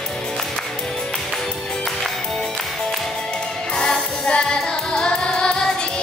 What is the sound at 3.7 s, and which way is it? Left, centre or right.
Music, centre.